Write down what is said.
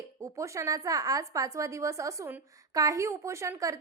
उपोषणाचा आज पाचवा दिवस असून काही उपोषणकर्ते.